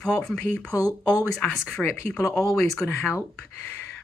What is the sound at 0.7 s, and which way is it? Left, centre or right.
Speech, left.